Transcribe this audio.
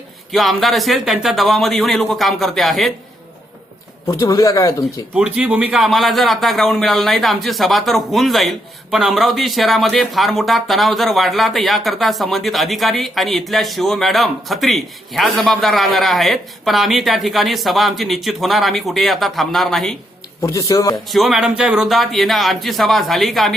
किंवा आमदार असेल, त्यांच्या दबावामध्ये येऊन हे लोक काम करते आहेत. पुढची भूमिका काय आहे तुमची? पुढची भूमिका, आम्हाला जर आता ग्राउंड मिळालं नाही तर आमची सभा तर होऊन जाईल, पण अमरावती शहरामध्ये फार मोठा तणाव जर वाढला तर याकरता संबंधित अधिकारी आणि इथल्या शिव मॅडम खत्री ह्या जबाबदार राहणार आहेत. पण आम्ही त्या ठिकाणी सभा आमची निश्चित होणार, आम्ही कुठेही आता थांबणार नाही. पुढची सेवा शिव मॅडमच्या विरोधात येणं आमची सभा झाली का आम्ही.